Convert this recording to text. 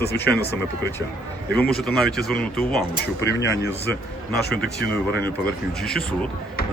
Звичайно, саме покриття. І ви можете навіть і звернути увагу, що в порівнянні з нашою індукційною варильною поверхнею G600